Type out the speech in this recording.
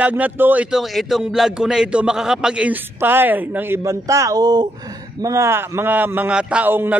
Vlog na to, itong vlog ko na ito makakapag-inspire ng ibang tao, mga taong na.